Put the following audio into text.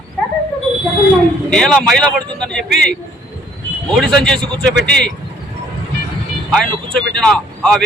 నేల మైల పడుతుందని చెప్పి మౌడిసం చేసి కూర్చోబెట్టి ఆయన కూర్చోబెట్టిన ఆ.